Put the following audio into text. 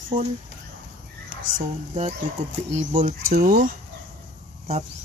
So that we could be able to tap.